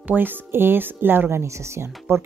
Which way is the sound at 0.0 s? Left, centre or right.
Right.